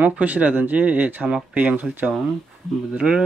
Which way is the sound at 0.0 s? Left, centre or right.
Right.